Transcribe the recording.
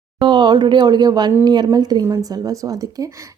Already ಅವಳಿಗೆ 1 year ಮೇಲೆ 3 months ಅಲ್ವಾ, ಸೊ ಅದಕ್ಕೆ.